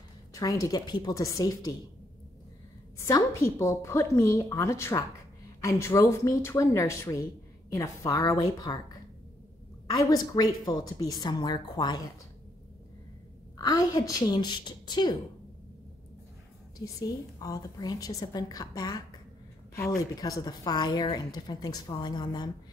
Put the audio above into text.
trying to get people to safety. Some people put me on a truck and drove me to a nursery in a faraway park. I was grateful to be somewhere quiet. I had changed too. Do you see? All the branches have been cut back, probably because of the fire and different things falling on them.